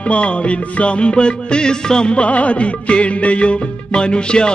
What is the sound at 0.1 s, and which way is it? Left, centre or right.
Music, left.